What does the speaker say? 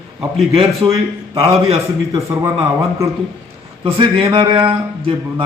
आपली गैरसोय टाळावी असं मी त्या सर्वांना आवाहन करतो. तसेच येणाऱ्या जे.